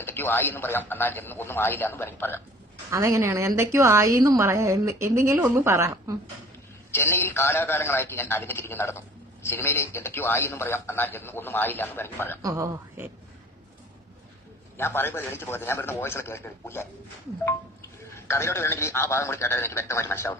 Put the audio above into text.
എന്തൊക്കെയോ ആയി എന്നും പറയാം, എന്നാൽ ഒന്നും ആയില്ല എന്നും വേണമെങ്കിൽ പറയാം. അതെങ്ങനെയാണ്? എന്തൊക്കെയോ ആയി എന്നും പറയാം, എന്തെങ്കിലും ഒന്ന് പറ. ചെന്നൈയിൽ കാലാകാലങ്ങളായിട്ട് ഞാൻ അലഞ്ഞു തിരിഞ്ഞ് നടന്നു. സിനിമയിലെ എന്തൊക്കെയോ ആയി എന്നും പറയാം, എന്നാൽ ഒന്നും ആയില്ല എന്നും വേണമെങ്കിൽ പറയാം. ഓ ശരി. ഞാൻ പറയുമ്പോൾ എണീറ്റ് പോയത് ഞാൻ വരുന്ന വോയിസ് കേട്ടിട്ട് ഇല്ലേ? കഥയിലോട്ട് വരണമെങ്കിൽ ആ ഭാഗം കൂടി കേട്ടാൽ എനിക്ക് വ്യക്തമായിട്ട് മനസ്സിലാവും.